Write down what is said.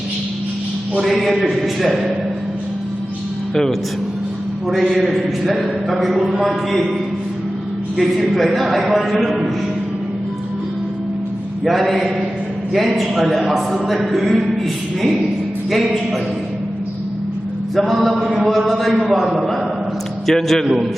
Oraya yerleşmişler. Evet. Oraya yerleşmişler. Tabii o zamanki geçim kaynağı hayvancılıkmış. Yani Genç Ali, aslında köyün ismi Genç Ali. Zamanla bu yuvarlana yuvarlana Gencelli olmuş.